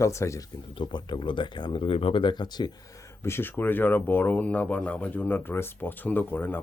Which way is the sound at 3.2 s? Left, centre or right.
Left.